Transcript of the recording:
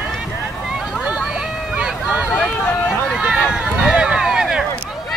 Johnny, get back. Get in there.